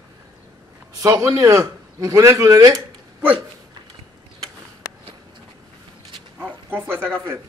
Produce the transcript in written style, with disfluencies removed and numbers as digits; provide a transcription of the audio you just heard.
Sa w konnen an, m konnen l tou tande. Woy! Konfrè, sa k ap fèt?